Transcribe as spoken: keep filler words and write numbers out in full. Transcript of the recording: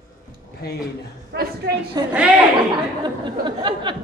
Pain. Frustration. Pain!